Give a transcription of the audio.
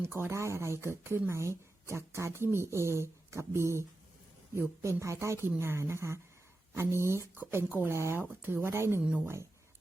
กได้อะไรเกิดขึ้นไหม จากการที่มี A กับ B อยู่เป็นภายใต้ทีมงานนะคะ อันนี้เป็น goal แล้วถือว่าได้1หน่วย